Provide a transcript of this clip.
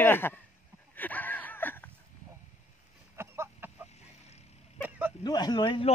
Luag.